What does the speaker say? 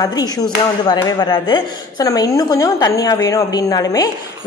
மாதிரி இஷ்யூஸ்லாம் வந்து வரவே வராது. ஸோ நம்ம இன்னும் கொஞ்சம் தண்ணியாக வேணும் அப்படின்னாலுமே.